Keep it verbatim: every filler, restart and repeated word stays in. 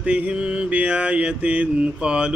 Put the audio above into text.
بآية قالوا.